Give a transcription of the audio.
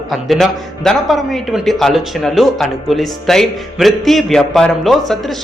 అందున ధనపరమైనటువంటి ఆలోచనలు అనుకూలిస్తాయి. వృత్తి వ్యాపారంలో సదృశ.